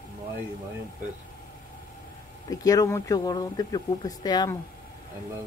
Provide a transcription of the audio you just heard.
No hay un peso. Te quiero mucho, gordo, no te preocupes, te amo. I love.